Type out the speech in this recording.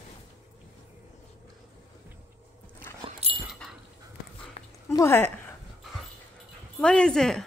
What? What is it?